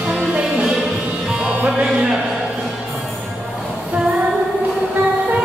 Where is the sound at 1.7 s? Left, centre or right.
Right.